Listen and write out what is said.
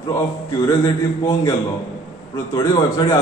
Of curiosity पळोवंक गेल्लो, पूण थोडी वेबसायटी.